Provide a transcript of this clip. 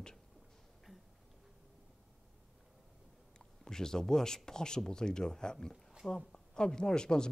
Which is the worst possible thing to have happened. It was my responsibility.